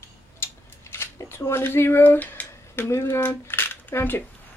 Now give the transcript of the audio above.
It's 1-0. We're moving on. Round 2.